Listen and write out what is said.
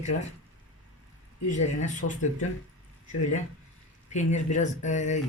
Tekrar üzerine sos döktüm. Şöyle peynir biraz.